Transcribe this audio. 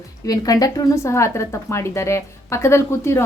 ಇವನ್ ಕಂಡಕ್ಟ್ರೂ ಸಹ ಆ ಥರ ತಪ್ಪು ಮಾಡಿದ್ದಾರೆ. ಪಕ್ಕದಲ್ಲಿ ಕೂತಿರೋ.